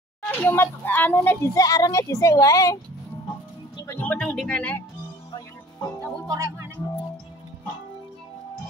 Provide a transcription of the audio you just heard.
Nyumet anune dhisik, arenge dhisik wae. Sing nyumet nang ndi kene? Oh ya. Lah kuwi korek maneh.